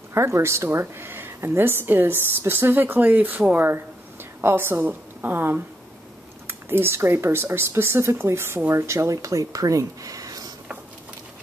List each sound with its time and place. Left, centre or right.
0.1 s speech: right